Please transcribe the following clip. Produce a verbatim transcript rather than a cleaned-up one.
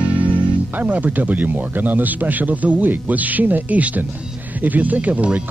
I'm Robert W. Morgan on the Special of the Week with Sheena Easton. If you think of a